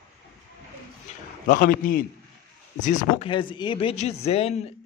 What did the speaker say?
رقم 2، This book has a pages than.